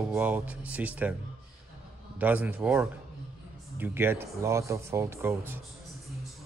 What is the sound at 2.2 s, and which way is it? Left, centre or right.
Speech, centre.